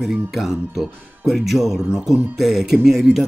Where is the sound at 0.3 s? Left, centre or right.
Centre.